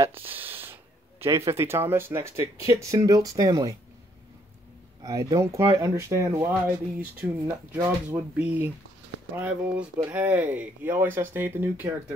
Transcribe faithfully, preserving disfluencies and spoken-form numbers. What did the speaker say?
That's J fifty Thomas next to Kitson Built Stanley. I don't quite understand why these two nut jobs would be rivals, but hey, he always has to hate the new character.